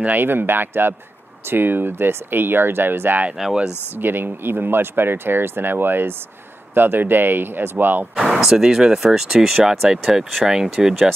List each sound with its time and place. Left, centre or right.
0.2 s speech: right
8.2 s speech: centre